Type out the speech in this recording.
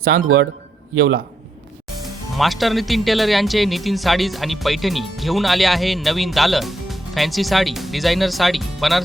Chandwad, Yeola. Master Nitin teller यांचे Nitin sarees आणि पैठणी घेऊन आले आहे नवीन दालन. Fancy sari, designer sari, Banaras.